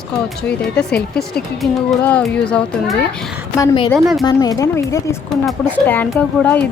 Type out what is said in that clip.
చేసుకోవచ్చు. ఇదైతే selfie stick కింద కూడా యూజ్ అవుతుంది. మనం ఏదైనా వీడియో తీసుకున్నప్పుడు స్టాండ్గా కూడా.